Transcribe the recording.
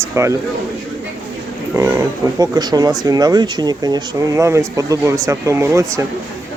Паскаль. От, ну, поки що у нас він на вивченні, звісно. Ну, нам він сподобався в тому році.